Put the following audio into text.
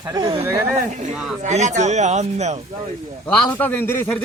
দিছে আন নাও। লাল হতা দেন।